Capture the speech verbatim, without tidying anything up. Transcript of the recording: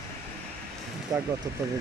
I tak oto to wygląda.